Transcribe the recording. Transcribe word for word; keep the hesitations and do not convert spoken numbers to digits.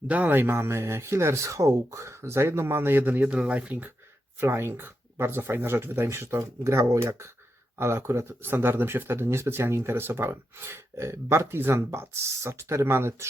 Dalej mamy Healer's Hawk. Za jedną manę jeden jeden lifelink flying. Bardzo fajna rzecz. Wydaje mi się, że to grało jak, ale akurat standardem się wtedy niespecjalnie interesowałem. Bartizan Bats. Za cztery many.